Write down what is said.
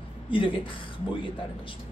이렇게 다 모이겠다는 것입니다.